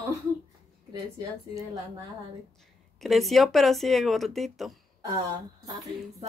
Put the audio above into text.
Creció así de la nada. Creció, pero sigue gordito. Ajá.